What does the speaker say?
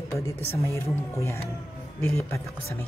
Ito, dito sa may room ko yan. Lilipat ako sa may